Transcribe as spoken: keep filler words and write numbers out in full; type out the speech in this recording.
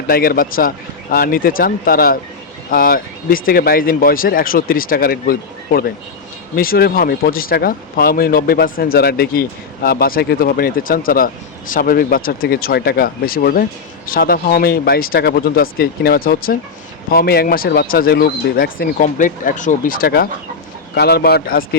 Tiger বাচ্চা আহ, নিতে চান তারা বিশ থেকে বাইশ দিন বয়সের একশো তিরিশ টাকা রেট পড়বে। মিশরি ফার্মি পঁচিশ টাকা। ফার্মি নব্বই পার্সেন্ট যারা ডেকি আহ, বাছাইকৃতভাবে নিতে চান তারা স্বাভাবিক বাচ্চার থেকে ছয় টাকা বেশি পড়বে। সাদা ফার্মি বাইশ টাকা পর্যন্ত আজকে কিনে বেচা হচ্ছে। ফার্মি এক মাসের বাচ্চা যেগুলো ভ্যাকসিন কমপ্লিট একশো বিশ টাকা। কালার বার্ড আজকে।